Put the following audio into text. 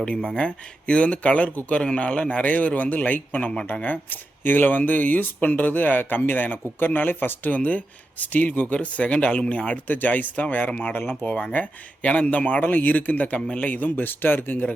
அப்படிம்பாங்க. இது வந்து கலர் குக்கருங்கனால நிறைய பேர் வந்து லைக் பண்ண மாட்டாங்க. இதில் வந்து யூஸ் பண்ணுறது கம்மி தான். ஏன்னா குக்கர்னாலே ஃபஸ்ட்டு வந்து steel cooker, second aluminium, அடுத்த ஜாய்ஸ் தான் வேறு மாடல்லாம் போவாங்க. ஏன்னா இந்த மாடலும் இருக்குது இந்த கம்பெனியில், இதுவும் பெஸ்ட்டாக இருக்குங்கிற.